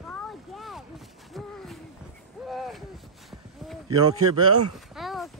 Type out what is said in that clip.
Fall again. You're okay, Bear? I'm okay.